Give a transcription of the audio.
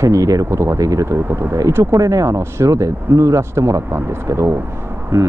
手に入れることができるということで、一応これね、白で塗らしてもらったんですけど、うん。